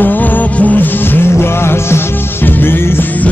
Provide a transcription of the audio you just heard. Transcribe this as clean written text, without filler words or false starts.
Opuściłaś miejsce.